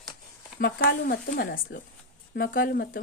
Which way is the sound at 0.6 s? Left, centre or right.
Left.